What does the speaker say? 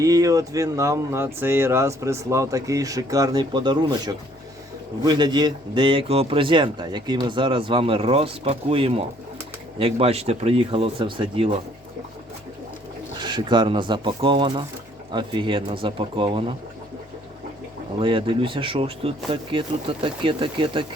І от він нам на цей раз прислав такий шикарний подаруночок в вигляді деякого презента, який ми зараз з вами розпакуємо. Як бачите, приїхало це все діло шикарно запаковано, офігенно запаковано. Але я дивлюся, що ж тут таке, тут таке, таке, таке.